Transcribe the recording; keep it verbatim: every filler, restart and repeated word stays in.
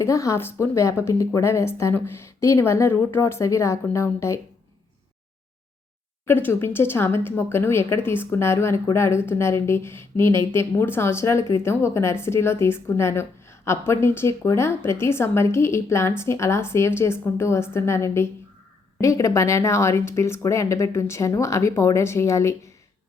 Half spoon వేపపిండి కూడా వేస్తాను. దీనివల్ల రూట్ రాట్స్ అవి రాకుండా ఉంటాయి. ఇక్కడ చూపించే చామంతి మొక్కను ఎక్కడ తీసుకున్నారు అని కూడా అడుగుతున్నారండి. నేనైతే మూడు సంవత్సరాల క్రితం ఒక నర్సరీలో తీసుకున్నాను. అప్పటి నుంచి కూడా ప్రతి సమ్మర్కి ఈ ప్లాంట్స్ని అలా సేవ్ చేసుకుంటూ వస్తున్నానండి. ఇక్కడ banana orange peels కూడా ఎండబెట్టి ఉంచాను, అవి పౌడర్ చేయాలి.